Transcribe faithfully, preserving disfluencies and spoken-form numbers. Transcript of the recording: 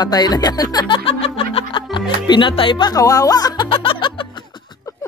Patay na yan. Pinatay pa, kawawa.